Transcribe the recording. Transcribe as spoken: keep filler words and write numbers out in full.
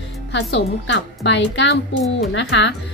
ผสมกับใบก้ามปูนะคะ